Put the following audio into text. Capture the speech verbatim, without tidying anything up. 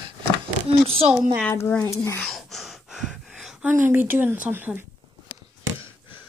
I'm so mad right now. I'm gonna be doing something.